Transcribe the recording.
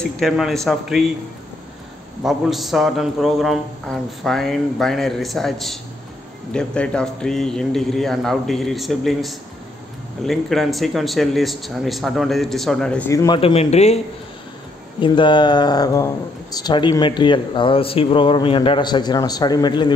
Terminologies of tree, bubble sort and program and find binary search, depth height of tree, in degree and out degree siblings, linked and sequential list and its advantage, disadvantage. இது மட்டுமின்றி இந்த study material, அதாவது C programming and data ஸ்ட்ரக்சரான study material இந்த.